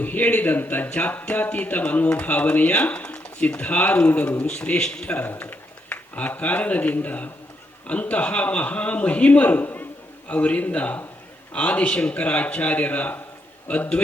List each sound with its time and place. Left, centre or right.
0.0 s speech: left
4.4 s a man's voice: centre
5.0 s speech: left